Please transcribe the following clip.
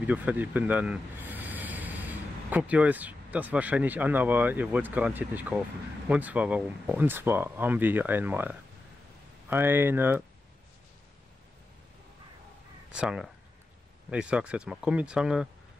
Video fertig bin, dann guckt ihr euch das wahrscheinlich an, aber ihr wollt es garantiert nicht kaufen. Und zwar warum? Und zwar haben wir hier einmal eine Zange. Ich sag's jetzt mal, Gummizange.